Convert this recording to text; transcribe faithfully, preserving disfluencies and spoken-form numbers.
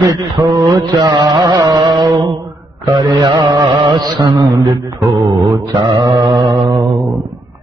ॾिठो चाओ, करे आसण ॾिठो चाओ।